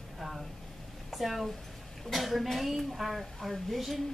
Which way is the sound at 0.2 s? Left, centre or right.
Centre.